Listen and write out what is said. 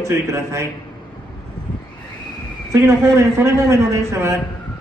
注意ください。次の宝殿曽根方面の電車は。